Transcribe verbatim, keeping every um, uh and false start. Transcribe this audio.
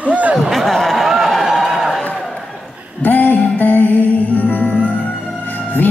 Baby.